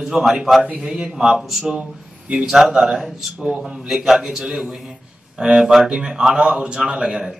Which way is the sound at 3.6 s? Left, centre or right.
Centre.